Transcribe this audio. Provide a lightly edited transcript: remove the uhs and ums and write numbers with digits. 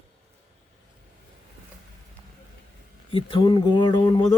इथून गोडाऊनमधून.